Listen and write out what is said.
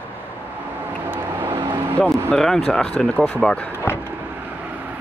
Dan de ruimte achter in de kofferbak.